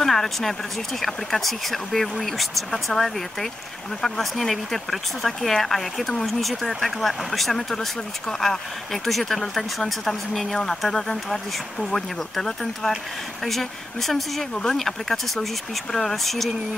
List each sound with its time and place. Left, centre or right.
0.0 s speech: centre
14.5 s speech: centre
14.8 s speech: centre